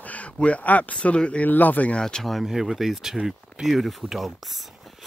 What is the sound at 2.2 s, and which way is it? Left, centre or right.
Speech, centre.